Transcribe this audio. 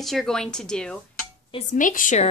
What you're going to do is make sure